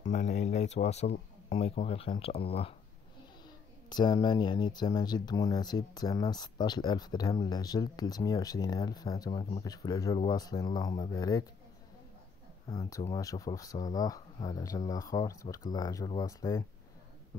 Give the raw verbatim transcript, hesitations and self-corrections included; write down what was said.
ما الا يتواصل وما يكون غير خير ان شاء الله. الثمن يعني الثمن جد مناسب، الثمن ستاش ألف درهم للعجل، ثلاثمية وعشرين ألف. هانتوما كما كتشوفوا العجول واصلين اللهم بارك. هانتوما شوفوا الفصالة، ها العجل الآخر تبارك الله عجول واصلين.